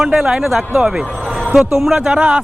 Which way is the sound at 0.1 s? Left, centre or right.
Centre.